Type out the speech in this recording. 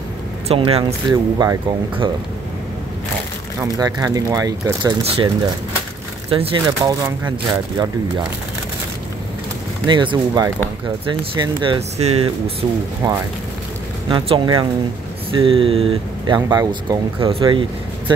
重量是500公克。好，那我们再看另外一个争鲜的，争鲜的包装看起来比较绿啊，那个是500公克，争鲜的是55块，那重量是250公克，所以。